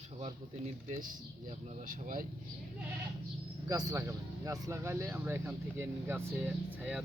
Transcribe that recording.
সবার প্রতি নির্দেশ যে আপনারা সবাই গাছ লাগাবেন। গাছ লাগালে আমরা এখান থেকে গাছে ছায়া।